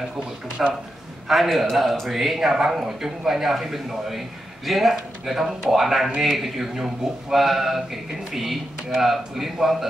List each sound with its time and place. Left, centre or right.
0.6 s speech: centre